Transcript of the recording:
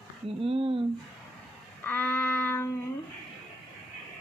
Ang.